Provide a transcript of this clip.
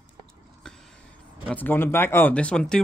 Let's go in the back. Oh, this one too